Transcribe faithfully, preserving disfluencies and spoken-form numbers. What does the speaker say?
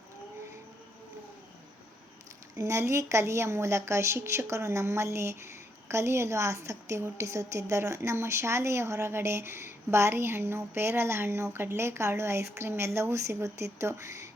ನಲಿ ಕಲಿಯ ಮೂಲಕ ಶಿಕ್ಷಕರು ನಮ್ಮಲ್ಲಿ ಕಲಿಯಲು ಆಸಕ್ತಿ ಹುಟ್ಟಿಸುತ್ತಿದ್ದರು. ನಮ್ಮ ಶಾಲೆಯ ಹೊರಗಡೆ ಬಾರಿ ಹಣ್ಣು, ಪೇರಲ ಹಣ್ಣು, ಕಡಲೆಕಾಳು, ಐಸ್ ಕ್ರೀಮ್ ಎಲ್ಲವೂ ಸಿಗುತ್ತಿತ್ತು.